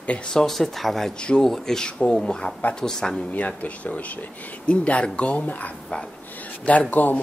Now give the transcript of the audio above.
احساس توجه، عشق و محبت و صمیمیت داشته باشه. این در گام اول. در گام.